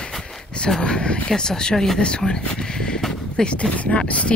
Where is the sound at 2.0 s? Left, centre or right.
Centre.